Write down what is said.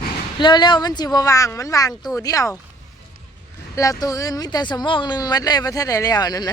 เร็วๆ มันสิบ่ว่าง มันว่างตู้เดียว แล้วตู้อื่นมีแต่ชั่วโมงหนึ่งหมดเลย บ่ทันได้แล้วนั่นนะ